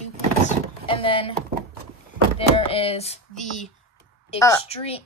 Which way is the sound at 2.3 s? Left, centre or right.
Centre.